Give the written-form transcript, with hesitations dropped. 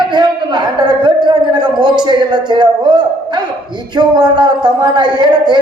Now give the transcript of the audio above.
ಅಂತ ಹೇಳ್ತಾನ. ಗಂಡನ ಬಿಟ್ರೆ ನಿನಗ ಮೋಕ್ಷ ಇಲ್ಲ ಅಂತ ಹೇಳ್ಯಾರು. ಹೌದು. ಈ ಕ್ಯೂ ತಮ್ಮನ ಏನಂತ.